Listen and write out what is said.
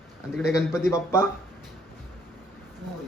आणि तिकडे गणपती बाप्पा.